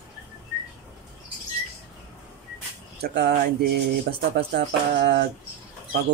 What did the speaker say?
Tsaka hindi basta-basta pag.